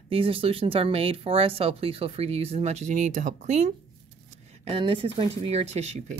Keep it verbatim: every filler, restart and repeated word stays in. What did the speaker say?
These are solutions are made for us, so please feel free to use as much as you need to help clean. And then this is going to be your tissue paper.